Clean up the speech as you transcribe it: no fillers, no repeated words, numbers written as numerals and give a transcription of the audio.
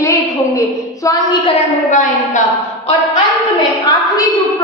होंगे, स्वांगीकरण होगा इनका। और अंत में आखिरी जो